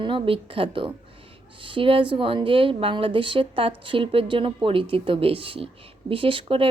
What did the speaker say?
বিখ্যাত। সিরাজগঞ্জে বাংলাদেশের তাঁত শিল্পের জন্য পরিচিত বেশি, বিশেষ করে।